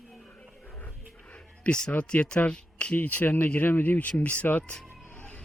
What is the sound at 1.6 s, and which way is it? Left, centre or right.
Speech, centre.